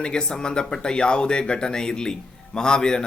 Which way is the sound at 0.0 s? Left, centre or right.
Centre.